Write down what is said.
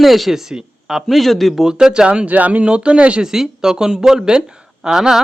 এসেছি। আপনি যদি বলতে চান যে আমি নতুন এসেছি, তখন বলবেন আনা।